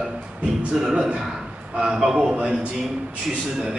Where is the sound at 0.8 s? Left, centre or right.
Centre.